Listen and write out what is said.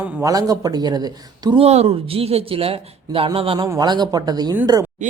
வழங்கப்படுகிறது. திருவாரூர் ஜிஹெச்சில் இந்த அன்னதானம் வழங்கப்பட்டது. இன்று.